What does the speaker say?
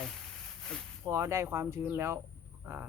พอได้ความชื้นแล้ว